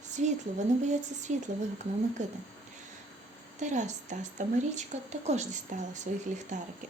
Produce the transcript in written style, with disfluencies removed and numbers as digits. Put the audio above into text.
Світло, вони бояться світла, вигукнув Микита. Тарас, Стас та Марічка також дістали своїх ліхтариків.